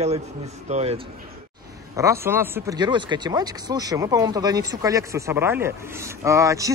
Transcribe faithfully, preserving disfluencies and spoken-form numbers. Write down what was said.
Делать не стоит. Раз у нас супергеройская тематика, слушай, мы, по-моему, тогда не всю коллекцию собрали. А,